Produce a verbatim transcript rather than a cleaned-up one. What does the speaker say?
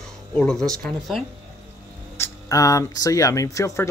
all of this kind of thing. Um, so yeah, I mean, feel free to